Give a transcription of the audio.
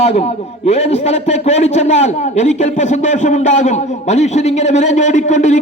ഏത് സ്ഥലത്തേക്ക് ഓടിച്ചെന്നാൽ എനിക്കല്പ സന്തോഷമുണ്ടാകും. മനുഷ്യൻ ഇങ്ങനെ വിരഞ്ഞോടിക്കൊണ്ടിരിക്കും.